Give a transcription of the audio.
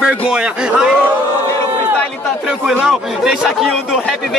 Vergonha. Aí, fazendo freestyle tá tranquilão. Deixa aqui o do rap vem.